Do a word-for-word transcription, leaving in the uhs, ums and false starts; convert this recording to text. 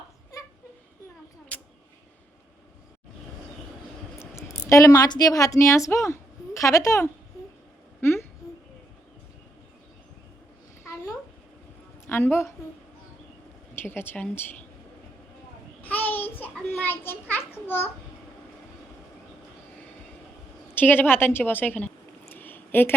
তাহলে মাছ দিয়ে ভাত নিয়ে আসবো, খাবে তো? হুম, আনবো? ঠিক আছে, আনছি। ঠিক আছে, ভাত আনছি, বসো এখানে। এখানে।